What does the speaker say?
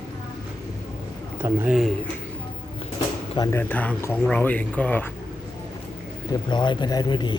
ทำให้การเดินทางของเราเองก็ เรียบร้อยไปได้ด้วยดี